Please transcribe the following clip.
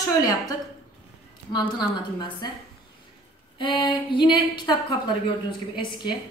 Şöyle yaptık. Mantığını anlatayım ben size. Yine kitap kapları gördüğünüz gibi eski.